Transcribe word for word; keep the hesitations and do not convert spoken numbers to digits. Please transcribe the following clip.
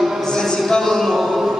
Зацікавленого.